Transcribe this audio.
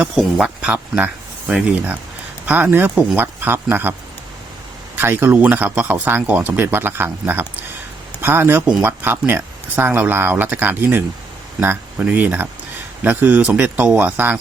ผงวัดพับนะพี่นะครับ พระเนื้อผงวัดพับนะครับ ใครก็รู้นะครับ ว่าเขาสร้างก่อนสมเด็จวัดระฆังนะครับ พระเนื้อผงวัดพับเนี่ยสร้างราวๆรัชกาลที่1นะพี่นะครับ แล้วคือสมเด็จโตสร้าง